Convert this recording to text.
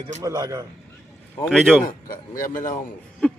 લાગે. અહીં જો. કેમેરા.